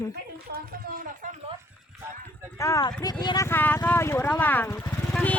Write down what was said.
ไม่ถึง2 ชั่วโมงดอกซ่อมรถ ก็คลิปนี้นะคะก็อยู่ระหว่างที่